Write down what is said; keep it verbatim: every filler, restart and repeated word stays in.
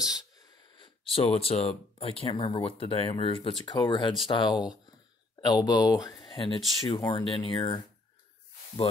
So it's a, I can't remember what the diameter is, but it's a Cobra head style elbow, and it's shoehorned in here. But